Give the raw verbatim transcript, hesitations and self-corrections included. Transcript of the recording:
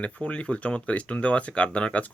Fully full চমৎকার stone দেওয়া আছে, কারদানার কাজ।